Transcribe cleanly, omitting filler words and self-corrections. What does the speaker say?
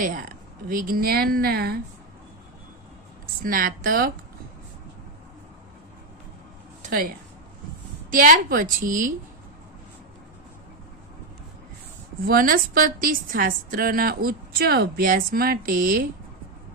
વિજ્ઞાનના સ્નાતક થયા. ત્યાર પછી વનસ્પતિ શાસ્ત્રના ઉચ્ચ અભ્યાસ માટે.